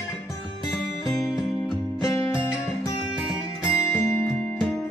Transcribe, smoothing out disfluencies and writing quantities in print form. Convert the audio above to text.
(no speech)